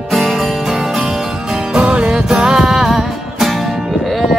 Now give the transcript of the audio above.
Улетай.